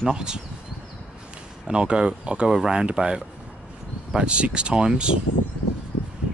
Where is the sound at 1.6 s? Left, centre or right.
Right.